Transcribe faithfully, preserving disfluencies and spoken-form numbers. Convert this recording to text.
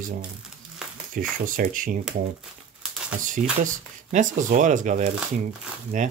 Um, fechou certinho com as fitas. Nessas horas, galera, assim, né?